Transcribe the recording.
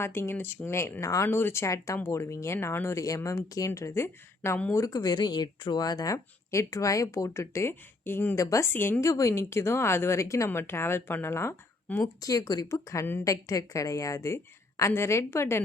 பார்த்தீங்கன்னு வச்சுக்கோங்களேன், 400 சேட் தான் போடுவீங்க. 400 MMKன்றது நம்ம ஊருக்கு வெறும் 8 ரூபா தான். 8 ரூபாயை போட்டுட்டு இந்த பஸ் எங்கே போய் நிற்கிதோ அது வரைக்கும் நம்ம ட்ராவல் பண்ணலாம். முக்கிய குறிப்பு, கண்டக்டர் கிடையாது. அந்த ரெட் பட்டன்.